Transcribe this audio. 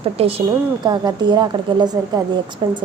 Expectation. ఇంకా తీరా అక్కడికి వెళ్ళేసరికి అది ఎక్స్పెన్స్.